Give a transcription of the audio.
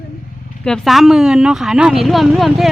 เกือบ30,000เนาะค่ะเนาะนี่รวมเท